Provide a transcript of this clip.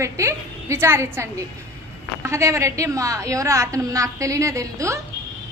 పెట్టి విచారించండి. మహదేవరెడ్డి ఎవరో అతను నాకు తెలియనే తెలీదు.